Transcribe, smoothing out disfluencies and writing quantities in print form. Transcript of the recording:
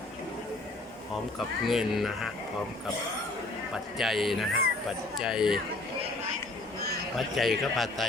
พร้อมกับเงินนะฮะพร้อมกับ ปัจจัยนะฮะปัจจัย ก็ผ้าไตร